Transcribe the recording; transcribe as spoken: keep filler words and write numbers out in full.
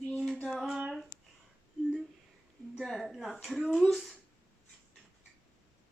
Vindal de la Cruz.